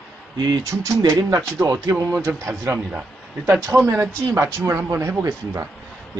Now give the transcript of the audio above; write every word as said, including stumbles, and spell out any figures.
이 중축 내림 낚시도 어떻게 보면 좀 단순합니다. 일단 처음에는 찌 맞춤을 한번 해보겠습니다.